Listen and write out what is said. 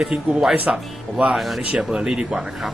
ทิ้งกูปะวะไอสัตว์ผมว่างานนี้เชียร์เบิร์นลี่ดีกว่านะครับ